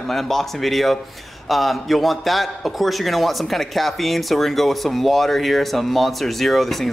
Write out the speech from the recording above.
My unboxing video. You'll want that. Of course, you're gonna want some kind of caffeine, so we're gonna go with some water here, some Monster Zero. This thing is